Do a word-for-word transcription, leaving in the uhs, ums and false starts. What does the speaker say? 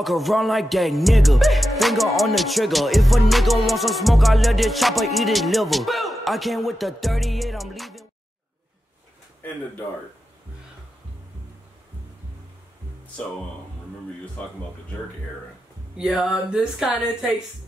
Around like that nigga, finger on the trigger. If a nigga wants some smoke, I let this chopper eat his liver. I came with the thirty-eight, I'm leaving. In the dark. So, um, remember you was talking about the jerk era. Yeah, this kind of takes